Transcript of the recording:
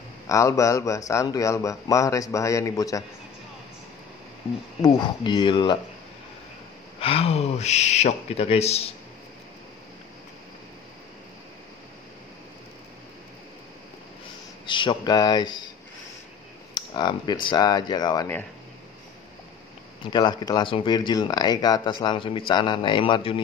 Alba, Alba, santuy Alba. Mahrez bahaya nih bocah. Gila. Oh, shock kita guys. Shock guys. Hampir saja kawan ya. Oke lah, kita langsung Virgil naik ke atas, langsung di sana Neymar Junior.